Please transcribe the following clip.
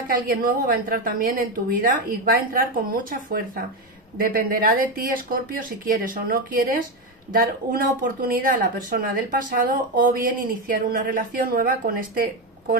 Que alguien nuevo va a entrar también en tu vida y va a entrar con mucha fuerza. Dependerá de ti, Escorpio, si quieres o no quieres dar una oportunidad a la persona del pasado o bien iniciar una relación nueva con